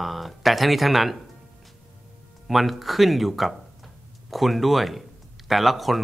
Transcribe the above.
แต่ทั้งนี้ทั้งนั้น มันขึ้นอยู่กับคุณด้วย แต่ละคน